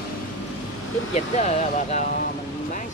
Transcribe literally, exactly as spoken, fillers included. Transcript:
Trứng vịt đó, mình bán.